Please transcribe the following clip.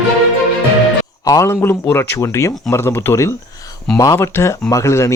ஆலங்குளம் ஊராட்சி ஒன்றியம் மருதம்புத்தூரில் மாவட்ட மகளிர் அணி